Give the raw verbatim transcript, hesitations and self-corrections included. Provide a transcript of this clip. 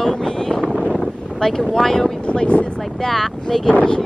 Wyoming, like in Wyoming places like that, they get huge.